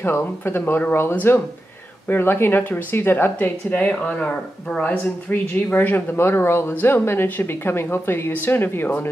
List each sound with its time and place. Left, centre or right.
0.0 s speech: left